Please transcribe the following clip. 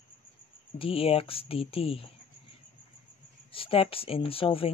dx dt. Steps in solving.